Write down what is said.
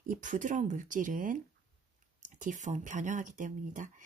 이 부드러운 물질은 deform, 변형하기 때문이다.